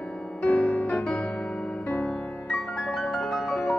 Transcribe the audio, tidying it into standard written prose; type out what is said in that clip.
(no speech)